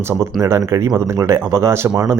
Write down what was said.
സമ്പത്ത് നേടാൻ കഴിയും. അത് നിങ്ങളുടെ അവകാശമാണ്.